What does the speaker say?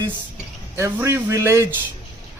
Every village.